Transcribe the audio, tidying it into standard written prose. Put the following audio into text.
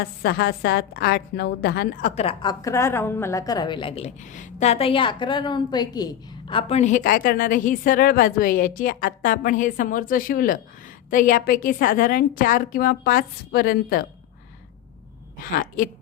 6, 7, 8, 9, 10, 11, 11 round मला करावे लागले. तर आता या 11 राऊंडपैकी आपण हे काय करणार आहे, ही सरळ बाजू आहे याची. आत्ता आपण हे समोरचं शिवलं तर यापैकी साधारण 4 किंवा 5पर्यंत, हां.